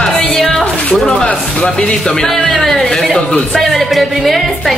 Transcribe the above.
Yo. Uno más, rapidito, mira. Vale. Estos dulces. Vale, pero el primero en español.